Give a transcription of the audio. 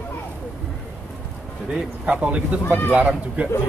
Jadi Katolik itu sempat dilarang juga di